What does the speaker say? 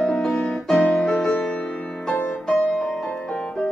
(no speech)